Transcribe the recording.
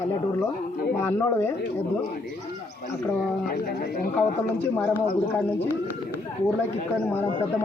పల్లెటూరులో మా అన్నోళ్ళవే ఎద్దు. అక్కడ వంకావతల నుంచి మారమ్మ గుడికాడ నుంచి ఊర్లోకి ఇక్కడ మారమ్మ పెద్ద.